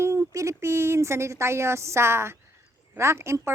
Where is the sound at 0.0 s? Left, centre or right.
Right.